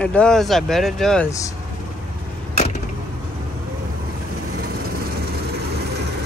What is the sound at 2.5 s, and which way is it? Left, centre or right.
Vehicle, left.